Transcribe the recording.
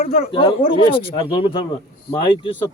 अरे 2 मिनिट थांब ना. महायुती.